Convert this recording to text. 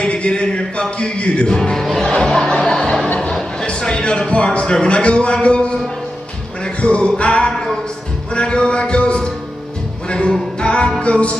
To get in here and fuck you, you do. Just so you know the parts there. When I go, I ghost. When I go, I ghost. When I go, I ghost. When I go, I ghost.